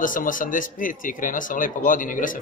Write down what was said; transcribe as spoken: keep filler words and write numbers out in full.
Sam osamdeset pet i krenuo sam lepo godinu, igrao sam.